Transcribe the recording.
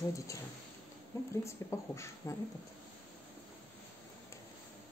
Производителя. Ну, в принципе, похож на этот.